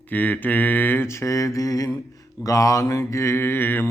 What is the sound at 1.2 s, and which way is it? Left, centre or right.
Mantra, left.